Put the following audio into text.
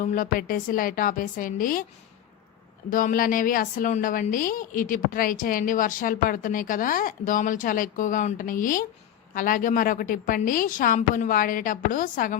రూమ్లో పెట్టేసి లైట్ ఆపేసేయండి. దోమలు అనేవి అస్సలు ఉండవండి. ఈ టిప్ ట్రై చేయండి. వర్షాలు పడుతున్నాయి కదా, దోమలు చాలా ఎక్కువగా ఉంటున్నాయి. అలాగే మరొక టిప్ అండి, షాంపూని వాడేటప్పుడు సగం